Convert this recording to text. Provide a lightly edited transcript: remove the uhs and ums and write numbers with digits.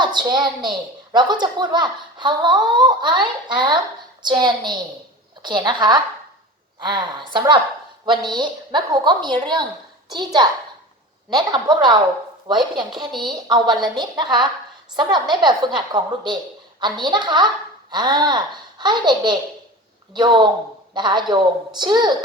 Jenny เราก็จะพูดว่า Hello, I am Jenny โอเคนะคะสำหรับวันนี้แม่ครูก็มีเรื่องที่จะแนะนำพวกเราไว้เพียงแค่นี้เอาวันละนิดนะคะสำหรับในแบบฝึกหัดของลูกเด็ก อันนี้นะคะให้เด็กๆโยงนะคะโยงชื่อ